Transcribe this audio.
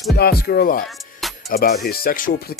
With Oscar a lot about his sexual